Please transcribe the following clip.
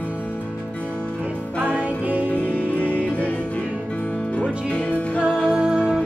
If I needed you, would you come?